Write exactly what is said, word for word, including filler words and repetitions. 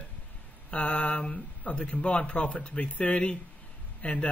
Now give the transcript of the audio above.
um, of the combined profit to be thirty, and